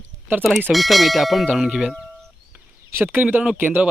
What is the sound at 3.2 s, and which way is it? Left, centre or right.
Speech, right.